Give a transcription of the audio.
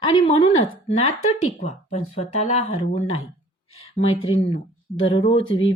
आणि म्हणूनच नातं टिकवा, पण स्वतःला हरवून नाही. मैत्रिणींनो, दररोज.